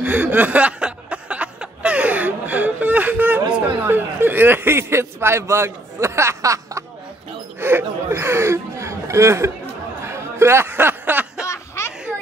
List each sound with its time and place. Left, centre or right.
0.0 s chuckle: right
7.6 s speech: right
10.0 s a sound: right
11.4 s snicker: left